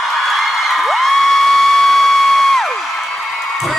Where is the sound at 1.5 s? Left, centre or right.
Centre.